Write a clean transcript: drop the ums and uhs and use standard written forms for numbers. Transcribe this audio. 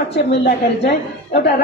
पक्ष मिल्दाखेरि चाहिँ एउटा।